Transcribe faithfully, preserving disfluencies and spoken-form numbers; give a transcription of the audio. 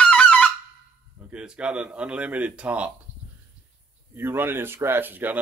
Okay, it's got an unlimited top. You run it in scratch, it's got